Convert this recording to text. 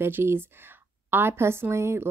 veggies. I personally